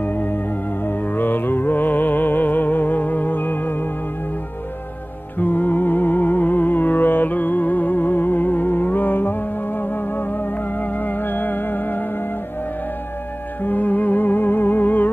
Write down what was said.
Tooraloo-ra, tooraloo-ra-la.